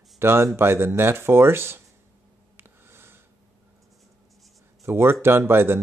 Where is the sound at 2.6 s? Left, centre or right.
Right.